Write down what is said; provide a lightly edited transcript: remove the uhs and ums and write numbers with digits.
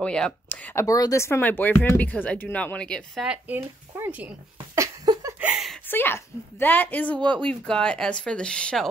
Oh yeah, I borrowed this from my boyfriend because I do not want to get fat in quarantine. So yeah, that is what we've got as for the shelf.